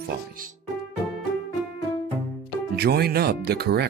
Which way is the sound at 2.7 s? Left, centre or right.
Right.